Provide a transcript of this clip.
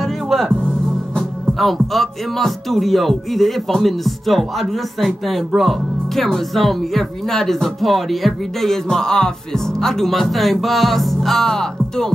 What? I'm up in my studio, either if I'm in the store, I do the same thing, bro. Cameras on me, every night is a party, every day is my office. I do my thing, boss. I do.